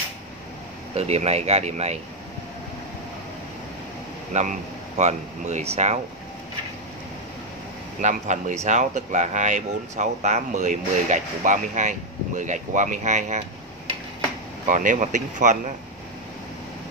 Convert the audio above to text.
Từ điểm này ra điểm này 5 phần 16. 5 phần 16 tức là 2, 4, 6, 8, 10, 10 gạch của 32, 10 gạch của 32 ha. Còn nếu mà tính phân á.